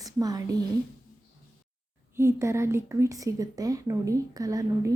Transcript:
ಮಾಡಿ ಈ ಥರ ಲಿಕ್ವಿಡ್ ಸಿಗುತ್ತೆ ನೋಡಿ, ಕಲರ್ ನೋಡಿ.